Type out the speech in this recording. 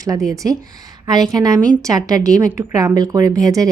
মশলা দিয়েছি। আর এখানে আমি 4টা ডিম একটু ক্রাম্বল করে ভেজে।